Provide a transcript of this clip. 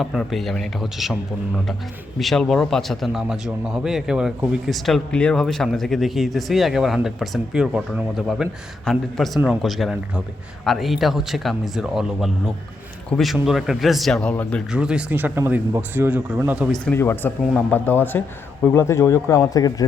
আপনারা পেয়ে যাবেন। এটা হচ্ছে সম্পূর্ণটা বিশাল বড় 5 হাতের নামাজি ওড়না হবে, একেবারে খুবই ক্রিস্টাল ক্লিয়ারভাবে সামনে থেকে দেখিয়ে দিতেছি, একেবারে 100% পিওর কটনের মধ্যে পাবেন, 100% রংকশ গ্যারান্টেড হবে। আর এইটা হচ্ছে কামিজের all over look, খুবই সুন্দর একটা ড্রেস। যার ভালো লাগবে দ্রুত স্ক্রিনশটটা আমাদের ইনবক্সে যোগাযোগ করবেন, অথবা স্ক্রিনে যে হোয়াটসঅ্যাপ এবং নাম্বার দেওয়া আছে ওইগুলোতে যোগাযোগ করে আমার থেকে ড্রেস।